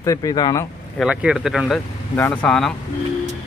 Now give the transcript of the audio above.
ഇപ്പോൾ ഇതാണ് ഇളക്കി എടുത്തിട്ടുണ്ട്. ഇതാണ് സാധനം.